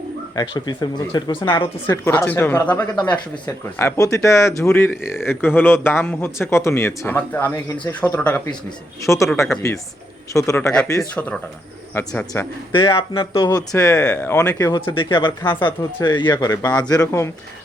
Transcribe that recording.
100 পিসের মতো সেট করছেন, আরো তো সেট করার চিন্তা আরো সেট করা যাবে, কিন্তু আমি 100 পিস সেট করেছি। আর প্রতিটা ঝুড়ির হলো দাম হচ্ছে কত নিয়েছে? আমি কিনছি 17 টাকা পিস নিছি। 17 টাকা পিস, 17 টাকা পিস। 17 টাকা। আচ্ছা আচ্ছা। তে আপনার তো হচ্ছে অনেকে হচ্ছে দেখি আবার খাঁচাত হচ্ছে ইয়া করে, বা যেরকম।